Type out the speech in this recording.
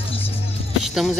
Estamos